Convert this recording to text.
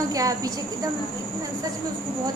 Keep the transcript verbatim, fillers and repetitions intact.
क्या पीछे एकदम इतना सच में उसको बहुत।